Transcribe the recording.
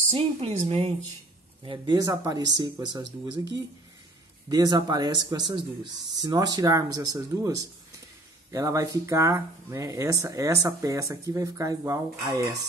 Simplesmente, né, desaparecer com essas duas aqui, desaparece com essas duas. Se nós tirarmos essas duas, ela vai ficar, né, essa peça aqui vai ficar igual a essa.